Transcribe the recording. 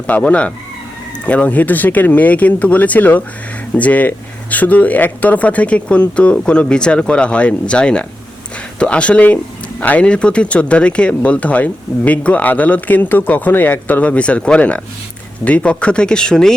পাবো না। এবং হিটু শেখের মেয়ে কিন্তু বলেছিল যে শুধু একতরফা থেকে কিন্তু কোনো বিচার করা যায় না। তো আসলে আইনের প্রতি শ্রদ্ধা রেখে বলতে হয়, বিজ্ঞ আদালত কিন্তু কখনোই একতরফা বিচার করে না, দুই পক্ষ থেকে শুনেই।